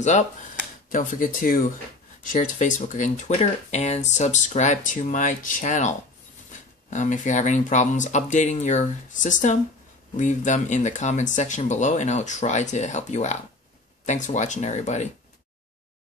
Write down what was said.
Up. Don't forget to share to Facebook and Twitter and subscribe to my channel. If you have any problems updating your system, leave them in the comments section below and I'll try to help you out. Thanks for watching, everybody.